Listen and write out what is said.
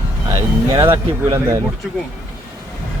ഇങ്ങനെ തട്ടിക്കൂല എന്തായാലും. കുടിച്ചുക്കും.